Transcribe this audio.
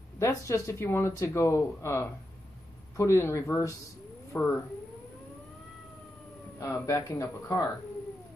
That's just if you wanted to go put it in reverse for backing up a car.